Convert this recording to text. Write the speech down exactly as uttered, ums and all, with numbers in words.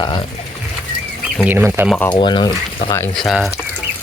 Hindi naman tayo makakuha ng pakain sa.